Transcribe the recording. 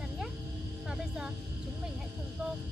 Nhé. Và bây giờ chúng mình hãy cùng cô.